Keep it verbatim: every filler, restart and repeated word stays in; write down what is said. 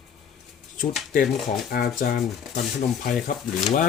ชุดเต็มของอาจารย์ตันพนมไพรครับ หรือว่า